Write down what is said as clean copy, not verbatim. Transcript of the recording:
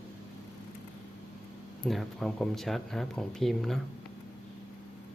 นะครับความคมชัดนะครับของพิมพ์เนาะ